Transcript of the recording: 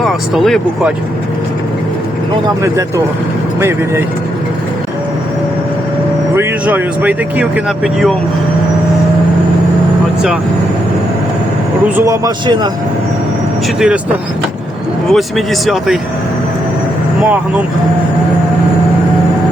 Столи бухать. Ну, нам не для того. Ми вірній. Виїжджаю з Байдиківки на підйом. Оця грузова машина 480 Магнум.